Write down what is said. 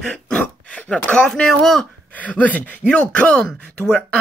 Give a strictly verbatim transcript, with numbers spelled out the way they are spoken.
You gonna cough now, huh? Listen, you don't come to where